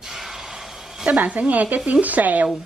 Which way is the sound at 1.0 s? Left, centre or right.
Right.